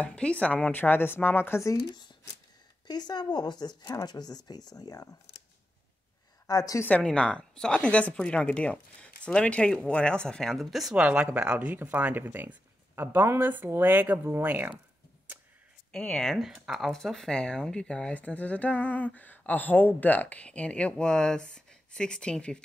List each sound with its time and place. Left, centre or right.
0.0 s speech: centre
1.9 s speech: left
6.4 s a woman's voice: left
7.0 s speech: centre
11.0 s speech: centre
16.0 s speech: centre
16.3 s speech: centre
16.9 s speech: centre